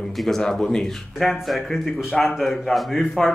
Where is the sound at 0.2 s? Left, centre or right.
Centre.